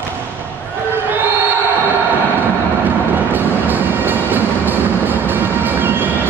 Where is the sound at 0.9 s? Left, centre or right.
Right.